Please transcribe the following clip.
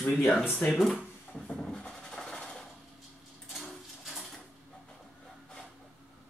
Really unstable.